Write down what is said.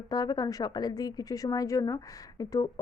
হবে, কারণ সকালের দিকে কিছু সময়ের জন্য একটু।